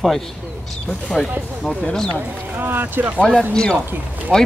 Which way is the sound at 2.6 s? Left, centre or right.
Right.